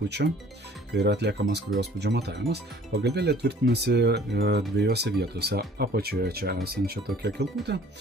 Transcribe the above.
Pučia, kai yra atliekamas kraujospūdžio matavimas. Pagalvėlė tvirtinasi dviejose vietose. Apačioje čia esančia tokia kilputė.